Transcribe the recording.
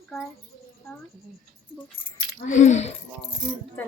काय?